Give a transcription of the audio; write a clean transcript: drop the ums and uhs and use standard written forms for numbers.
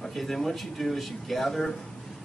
Okay, then what you do is you gather.